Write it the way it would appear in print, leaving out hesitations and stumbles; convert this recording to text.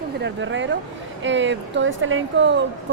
Con Gerardo Herrero, todo este elenco.